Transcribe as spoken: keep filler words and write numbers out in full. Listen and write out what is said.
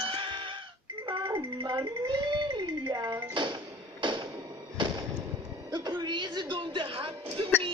Mamma mia! Please don't hurt me.